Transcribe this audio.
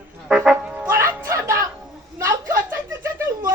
পড়াচ্ছা না, নৌকা চাইতে চাইতে।